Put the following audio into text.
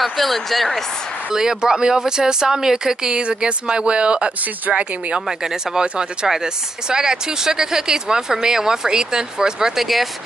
I'm feeling generous. Leah brought me over to Insomnia Cookies against my will. Oh, she's dragging me. Oh my goodness, I've always wanted to try this. So I got two sugar cookies, one for me and one for Ethan for his birthday gift.